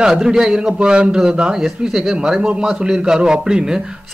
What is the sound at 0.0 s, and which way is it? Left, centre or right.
A man's voice, centre.